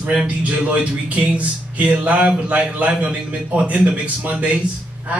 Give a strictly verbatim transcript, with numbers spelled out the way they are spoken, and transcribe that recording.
Instagram, D J Lloyd Three Kings, here live with Light and Lively on In the, on In the Mix Mondays.